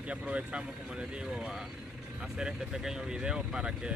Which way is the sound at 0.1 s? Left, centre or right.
Centre.